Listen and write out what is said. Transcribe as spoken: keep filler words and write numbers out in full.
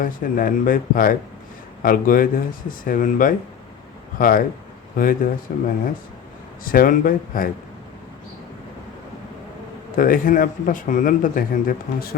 হয়েছে nine by five আর গয়ে দেওয়া হয়েছে seven by five, হয়ে দেওয়া হয়েছে minus seven by five. তো এখানে আপনারা সমাধানটা দেখেন যে ফাংশন।